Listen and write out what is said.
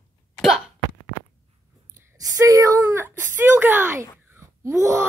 Bah! Seal guy! What?